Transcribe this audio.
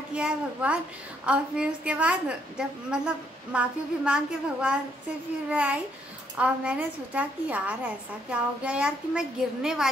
किया है भगवान। और फिर उसके बाद जब मतलब माफ़ी भी मांग के भगवान से फिर आई और मैंने सोचा कि यार ऐसा क्या हो गया यार कि मैं गिरने वाली।